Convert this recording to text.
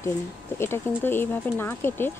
টেনে। তো এটা কিন্তু এইভাবে না কেটে।